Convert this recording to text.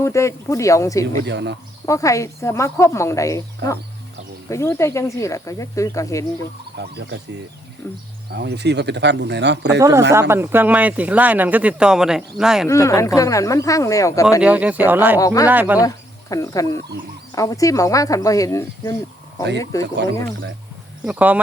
แต่ผู้เดียวจังซี่ อยู่ผู้เดียวเนาะ บ่ใครสมาคมหม่องใดเนาะ ครับผม ก็อยู่แต่จังซี่ล่ะก็ยายตุ้ยก็เห็นอยู่ ครับเดี๋ยวก็สิเอา FC มาเป็นสะพานบุญให้เนาะผู้ใด โทรศัพท์อันเครื่องใหม่ติไลน์นั่นก็ติดต่อบ่ได้ไลน์อันแต่ก่อน อันเครื่องนั้นมันพังแล้วก็ โอ้เดี๋ยวจังสิเอาไลน์ ออกมา มีไลน์บ่เนี่ย คันเอาซิมออกมาคันบ่เห็นของยายตุ้ยก็บ่ยัง ก็ได้ เดี๋ยวขอ